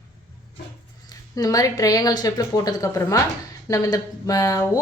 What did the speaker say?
இந்த மாதிரி ட்ரையாங்கல் ஷேப்பில் போட்டதுக்கப்புறமா நம்ம இந்த